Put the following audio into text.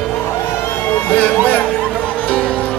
Mémék.